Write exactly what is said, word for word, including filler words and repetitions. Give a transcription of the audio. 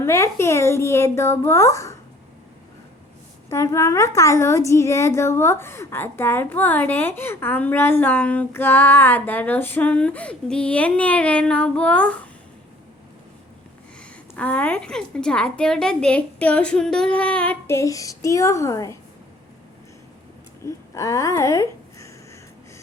আমরা তেল দিয়ে দেবো, তারপর আমরা কালো জিরে দেবো, আর তারপরে আমরা লঙ্কা, আদা রসুন দিয়ে নেড়ে নেবো, আর যাতে ওটা দেখতেও সুন্দর হয় আর টেস্টিও হয়। আর।